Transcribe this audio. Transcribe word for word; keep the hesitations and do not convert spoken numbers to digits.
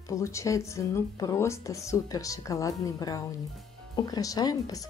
Получается ну просто супер шоколадный брауни. Украшаем по